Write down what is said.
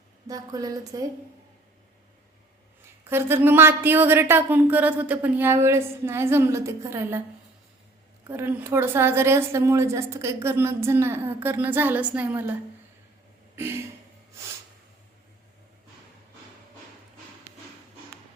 दाखवलेलंच आहे. खरं तर मी माती वगैरे टाकून करत होते, पण ह्या वेळेस नाही जमलं ते करायला, कारण थोडंसं आजारी असल्यामुळे जास्त काही करणं झालंच नाही मला.